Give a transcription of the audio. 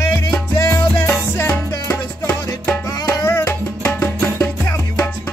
Waiting till that cinder is started to burn. You tell me what you